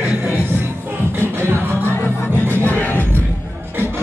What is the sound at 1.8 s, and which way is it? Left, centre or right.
Music, left.